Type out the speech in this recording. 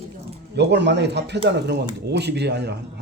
요걸 만약에 다 펴잖아. 그러면 50일이 아니라.